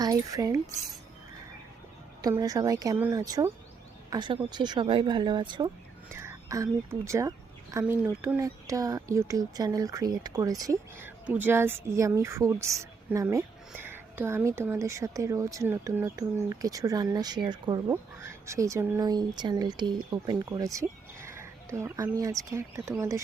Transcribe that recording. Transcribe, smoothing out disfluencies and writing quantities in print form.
Hi friends, তোমরা সবাই কেমন আছো? আশা করছি সবাই ভালো আছো। আমি পূজা। আমি নতুন একটা YouTube channel create করেছি, পূজা's ইয়ামি ফুডস নামে। তো আমি তোমাদের সাথে রোজ নতুন নতুন কিছু রান্না শেয়ার করব, সেই জন্যই চ্যানেলটি ওপেন করেছি। তো আমি আজকে একটা তোমাদের